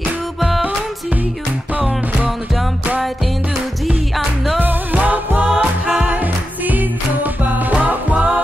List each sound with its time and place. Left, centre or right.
0.4 s music: centre
4.6 s music: right
7.7 s music: right